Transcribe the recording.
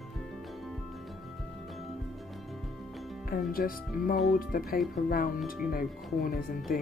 And just mold the paper round, you know, corners and things.